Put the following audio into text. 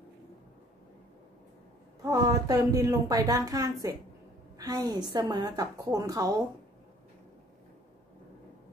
พอเติมดินลงไปด้านข้างเสร็จ ให้เสมอกับโคนเขา